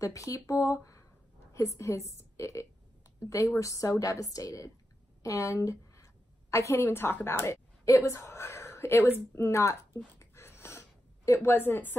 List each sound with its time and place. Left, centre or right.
0.0 s speech: left
6.8 s speech: left
7.8 s a woman's voice: left
10.1 s a sound: left
11.2 s a woman's voice: left
11.5 s speech: left